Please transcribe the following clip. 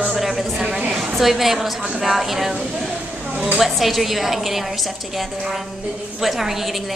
Little bit over the summer. So we've been able to talk about, well, what stage are you at in getting all your stuff together, and what time are you getting there?